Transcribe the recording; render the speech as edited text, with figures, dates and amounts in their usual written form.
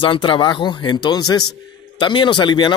Dan trabajo, entonces también nos alivianamos.